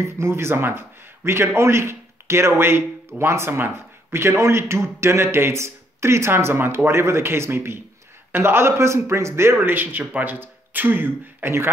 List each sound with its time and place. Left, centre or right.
0.0 s speech: right
9.6 s speech: right